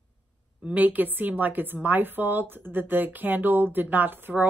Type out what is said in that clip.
make it seem like it's my fault that the candle did not throw.